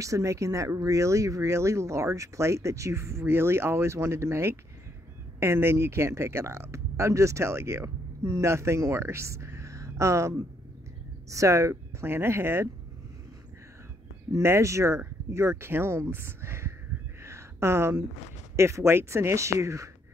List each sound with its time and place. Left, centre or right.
0.0 s speech: right
14.3 s speech: right
17.2 s a sound: right
18.6 s speech: right